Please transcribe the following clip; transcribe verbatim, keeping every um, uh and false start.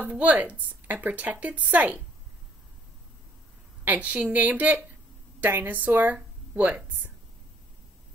Woods a protected site, and she named it Dinosaur Woods.